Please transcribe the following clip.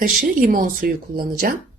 Kaşığı limon suyu kullanacağım.